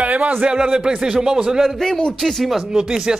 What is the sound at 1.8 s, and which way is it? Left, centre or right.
Speech, centre.